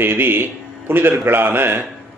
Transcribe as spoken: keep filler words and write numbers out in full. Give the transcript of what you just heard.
தேதி புனிதர்களான.